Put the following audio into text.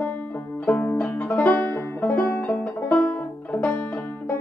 (no speech)